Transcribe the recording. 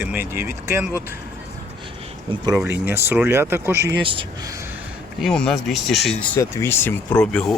Медіа від Kenwood. Управління з руля також є. І у нас 268 пробігу.